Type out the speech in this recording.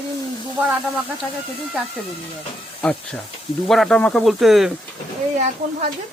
দুবার আটা মাখা থাকে সেদিন চারটে বেরিয়ে যাবে। আচ্ছা, দুবার আটা মাখা বলতে? এই এখন ভাজছে।